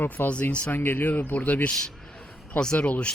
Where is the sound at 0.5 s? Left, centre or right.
Left.